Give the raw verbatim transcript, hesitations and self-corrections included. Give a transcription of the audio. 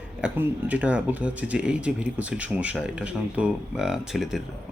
এখন যেটা বলতে চাচ্ছি যে এই যে ভেরিকোসিল সমস্যা, এটা সাধারণত ছেলেদের।